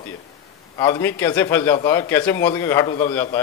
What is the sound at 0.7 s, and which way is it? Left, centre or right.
A man's voice, centre.